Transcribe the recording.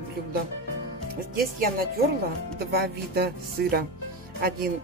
Блюдо. Здесь я натерла два вида сыра. Один